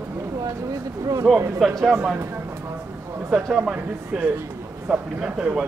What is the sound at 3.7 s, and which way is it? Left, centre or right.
Speech, right.